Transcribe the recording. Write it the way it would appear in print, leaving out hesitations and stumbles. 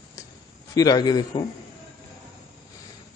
फिर आगे देखो।